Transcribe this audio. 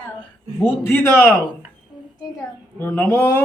বুদ্ধি দাও। নমো।